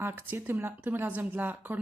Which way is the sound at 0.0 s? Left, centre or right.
Right.